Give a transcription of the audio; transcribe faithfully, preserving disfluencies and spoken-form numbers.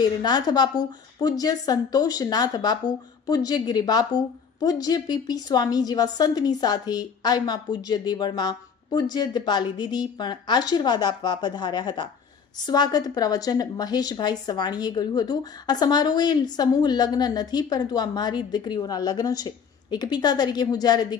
શેરનાથ બાપુ, પૂજ્ય સંતોષનાથ બાપુ, પૂજ્ય ગિરિબાપુ, પૂજ્ય પીપી સ્વામી જેવા સંતની સાથે આઈમાં પૂજ્ય દેવળમાં પૂજ્ય દીપાલી દીદી પણ આશીર્વાદ આપવા પધાર્યા હતા. સ્વાગત પ્રવચન મહેશભાઈ સવાણીએ કર્યું હતું. આ સમારોહ એ સમૂહ લગ્ન નથી, પરંતુ આ મારી દીકરીઓના લગ્ન છે. એક પિતા તરીકે હું જ્યારે